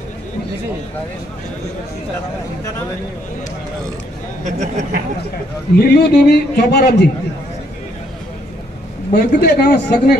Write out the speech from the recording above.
लीलू देवी चौपाराम जी बरगदे का सगने।